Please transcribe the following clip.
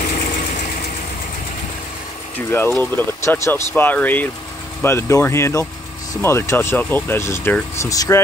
Do got a little bit of a touch-up spot right by the door handle. Some other touch-up. Oh, that's just dirt. Some scratch.